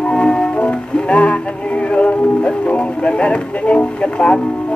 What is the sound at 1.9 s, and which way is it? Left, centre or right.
Speech, left.